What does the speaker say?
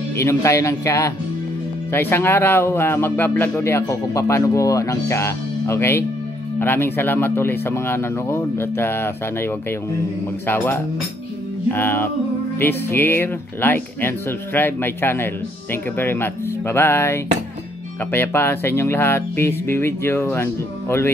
Inom tayo ng tsaa. Sa isang araw, magbablog ulit ako kung paano gumawa ng tsaa. Okay? Maraming salamat ulit sa mga nanood at sana huwag kayong magsawa. Please share, like, and subscribe my channel. Thank you very much. Bye-bye. Kapayapaan sa inyong lahat. Peace be with you and always.